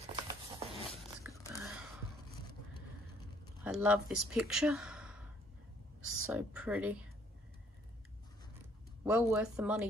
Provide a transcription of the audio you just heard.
I love this picture. So pretty. Well worth the money.